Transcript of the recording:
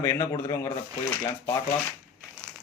என்ன கொடுத்துருக்கோங்கிறத போய் ஒரு கிளான்ஸ் பார்க்கலாம்.